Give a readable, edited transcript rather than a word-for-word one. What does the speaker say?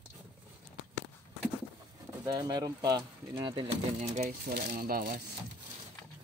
So dahil mayroon pa, hindi na natin lagyan yan guys. Wala namang bawas.